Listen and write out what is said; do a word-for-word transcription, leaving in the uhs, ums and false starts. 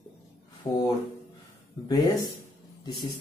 four base, this is.